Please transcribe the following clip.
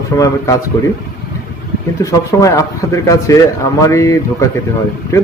সময় আমি কাজ করি, কিন্তু সবসময় আপনাদের কাছে আমারই ধোকা খেতে হয়। প্রিয়।